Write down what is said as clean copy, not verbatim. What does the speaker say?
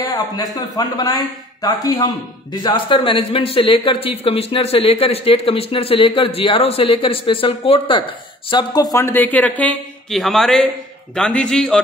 आप national fund बनाएं ताकि हम डिजास्टर मैनेजमेंट से लेकर चीफ कमिश्नर से लेकर स्टेट कमिश्नर से लेकर जीआरओ से लेकर स्पेशल कोर्ट तक सबको फंड दे के रखें कि हमारे गांधी जी और।